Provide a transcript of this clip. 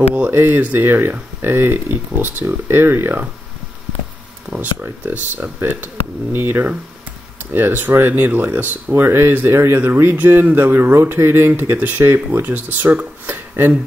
Well, A is the area. A equals to area. Let's write this a bit neater. Yeah, just write it neater like this. Where A is the area of the region that we're rotating to get the shape, which is the circle. And